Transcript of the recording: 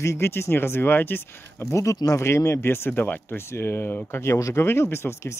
Двигаетесь, не развиваетесь, будут на время бесы давать. То есть, как я уже говорил, бесовский.